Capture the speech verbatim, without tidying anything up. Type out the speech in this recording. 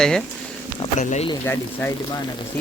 છે. આપણે લઈ લઈએ ગાડી સાઈડમાં અને.